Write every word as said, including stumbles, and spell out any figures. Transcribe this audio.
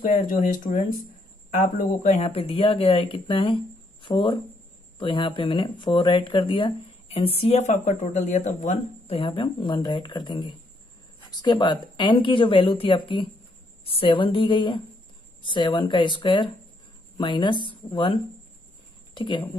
Square जो है students आप लोगों का यहाँ पे दिया गया है कितना है फोर, तो यहाँ पे मैंने फोर राइट कर दिया। And C F आपका टोटल दिया था वन, तो यहाँ पे हम वन राइट कर देंगे। उसके बाद एन की जो वैल्यू थी आपकी सेवन दी गई है, सेवन का square minus one, ठीक है।